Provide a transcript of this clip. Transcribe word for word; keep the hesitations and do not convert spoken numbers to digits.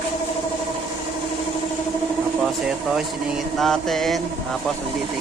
Tapos ito, siningit natin. Tapos nandito.